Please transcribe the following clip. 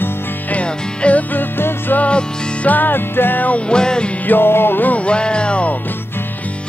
And everything's upside down when you're around.